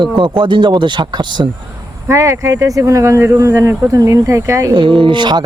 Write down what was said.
কদিন যাবত এই শাক খাচ্ছেন? ভাইয়া খাইতেছি মনে করেন যে রমজানের প্রথম দিন থেকে। এই শাক।